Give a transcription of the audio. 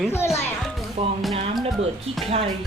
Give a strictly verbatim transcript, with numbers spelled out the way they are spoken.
คืออะไรอ่ะ ฟองน้ำระเบิดขี้ไคล